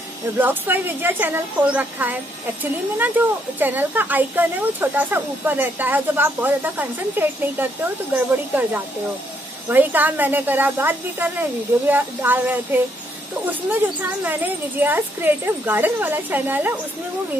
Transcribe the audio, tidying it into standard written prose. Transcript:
Blogs by Vijaya channel खोल रखा है। एक्चुअली में ना जो चैनल का आइकन है वो छोटा सा ऊपर रहता है, जब आप बहुत ज़्यादा कंसंट्रेट नहीं करते हो तो गड़बड़ी कर जाते हो। वही काम मैंने करा, बात भी कर रहे हैं, वीडियो भी डाल रहे थे। तो उसमें जो था मैंने विजया's क्रिएटिव गार्डन वाला चैनल है उसमें वो।